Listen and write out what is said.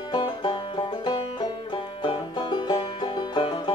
(no speech)